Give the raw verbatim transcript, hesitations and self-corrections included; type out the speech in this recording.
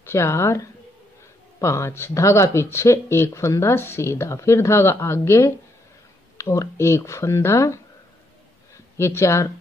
चार, पाँच, धागा पीछे एक फंदा सीधा, फिर धागा आगे और एक फंदा, ये चार।